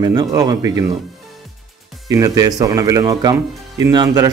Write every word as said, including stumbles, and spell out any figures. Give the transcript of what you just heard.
എന്ന് ഓർമ്മിപ്പിക്കുന്നു. ഇന്നത്തെ സ്വർണ്ണവില നോക്കാം. ഇന്ന് അന്താരാഷ്ട്ര